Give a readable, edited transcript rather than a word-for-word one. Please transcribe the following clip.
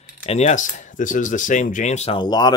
And yes, this is the same Jamestown. A lot